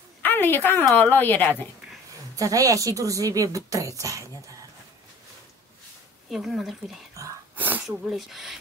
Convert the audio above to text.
आले यो काङ ल ल येरा चाहिँ। जरा या सिदुर से बे बुत्रे चाहिँ। यो मदर कुरे। सुबुले।